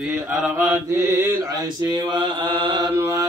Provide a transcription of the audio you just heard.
في أرغد العيش وأنوار.